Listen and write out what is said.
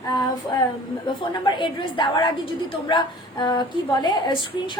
Phone number, address দেওয়ার আগে যদি তোমরা কি বলে স্ক্রিনশট।